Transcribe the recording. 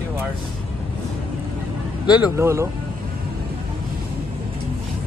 ले लो। लो लो।